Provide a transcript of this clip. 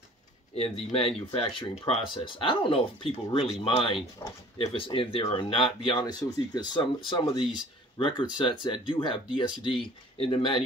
in the manufacturing process. I don't know if people really mind if it's in there or not, be honest with you, because some of these record sets that do have DSD in the